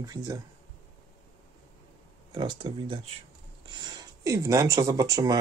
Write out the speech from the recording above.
Widzę. Teraz to widać. I wnętrze zobaczymy.